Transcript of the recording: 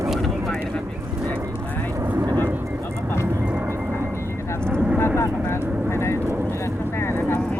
ทั่วไปนะครับเป็นแยกกิ่งไม้นะครับเราก็ปรับปรุงเป็นสถานีนะครับคาดว่าประมาณภายใน2 เดือนข้างหน้านะครับ